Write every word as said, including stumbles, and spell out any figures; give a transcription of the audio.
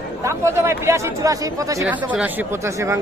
দাম বলতে ভাই বিরাশি, চুরাশি, পঁচাশি। চুরাশি, পঁচাশি।